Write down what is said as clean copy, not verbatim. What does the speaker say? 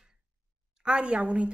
Aria unui